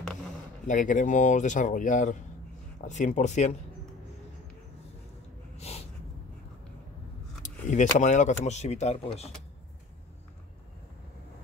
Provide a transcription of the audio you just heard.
la que queremos desarrollar al 100%. Y de esta manera lo que hacemos es evitar, pues,